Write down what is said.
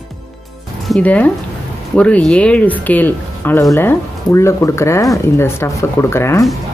இதை ஒரு 7 ஸ்கேல் அளவில் உள்ளே கொடுக்குற இந்த ஸ்டஃப்பை கொடுக்குறேன்.